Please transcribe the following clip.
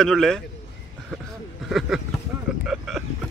చూడలే.